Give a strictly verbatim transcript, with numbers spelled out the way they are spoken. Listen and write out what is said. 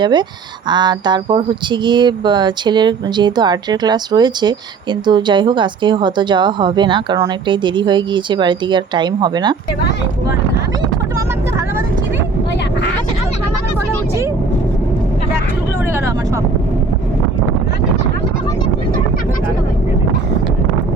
যাবে। আর তারপর হচ্ছে গিয়ে ছেলের যেহেতু আর্টের ক্লাস রয়েছে, কিন্তু যাই হোক আজকে হয়তো যাওয়া হবে না, কারণ অনেকটাই দেরি হয়ে গিয়েছে, বাড়িতে গিয়ে আর টাইম হবে না। আমি ছোট মামাকে ভালো মতন চিনি, ছোট মামাকে বলে উঠি, দেখ চুলগুলো উড়ে গেল আমার সব।